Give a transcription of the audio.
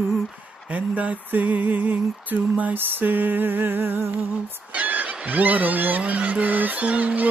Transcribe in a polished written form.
And I think to myself, what a wonderful